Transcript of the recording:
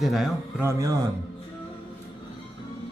되나요? 그러면.